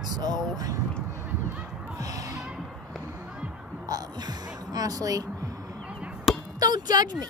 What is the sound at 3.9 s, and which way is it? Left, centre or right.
Music, right.